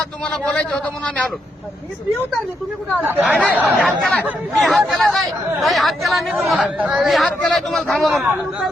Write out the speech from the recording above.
तुम्हाला बोलायचं होतं म्हणून आम्ही आलो. मी उतरले, तुम्ही कुठे आला? नाही, नाही, मी हात केलाय, मी हात केलाय, नाही, नाही, हात केलाय मी तुम्हाला, मी हात केलाय तुम्हाला, थांबा म्हणून.